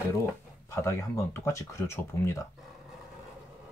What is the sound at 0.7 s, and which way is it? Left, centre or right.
Speech, centre.